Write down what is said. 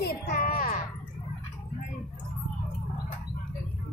10ค่ะ